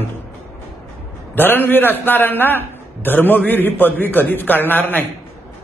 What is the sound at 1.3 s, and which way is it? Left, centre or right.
A man's voice, left.